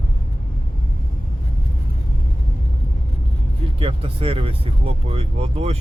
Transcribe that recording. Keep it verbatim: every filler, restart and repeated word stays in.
Тільки автосервісі хлопають в ладоші.